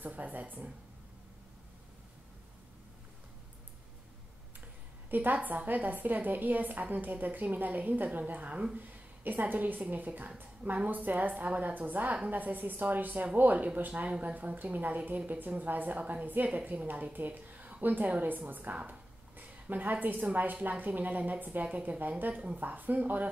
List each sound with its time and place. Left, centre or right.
0.0 s speech: right
5.1 s a woman's voice: right